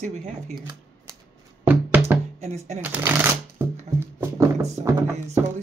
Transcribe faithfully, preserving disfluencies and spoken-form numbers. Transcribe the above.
See what we have here. And this energy. Okay. And so it is Holy.